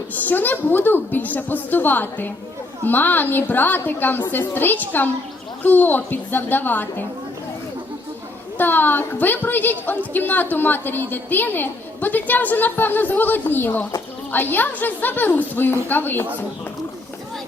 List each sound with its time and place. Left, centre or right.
0.1 s a woman's voice: left
8.5 s a woman's voice: left